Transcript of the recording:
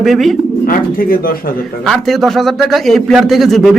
Baby 8 থেকে 10,000 টাকা। 8 থেকে 10,000 টাকা এই পেয়ার থেকে যে বেবি।